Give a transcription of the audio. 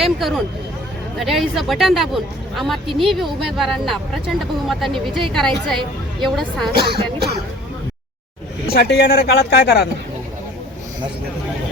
प्रेम करून घड्याळीचं बटन दाबून आम्हा तिन्ही उमेदवारांना प्रचंड बहुमतांनी विजयी करायचं आहे, एवढंच सांगते आणि थांबते. साठी येणाऱ्या काळात काय कराल?